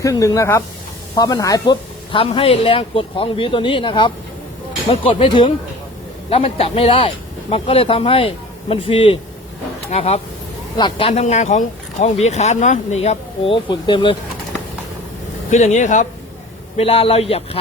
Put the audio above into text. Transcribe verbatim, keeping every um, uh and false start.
ครึ่งหนึ่งนะครับ พอมันหายปุ๊บทำให้แรงกดของหวีตัวนี้นะครับ มันกดไม่ถึง แล้วมันจับไม่ได้ มันก็เลยทำให้มันฟรี นะครับ หลักการทำงานของของหวีคลัตช์นะนี่ครับโอ้ฝุ่นเต็มเลย คืออย่างนี้ครับ เวลาเราเหยียบค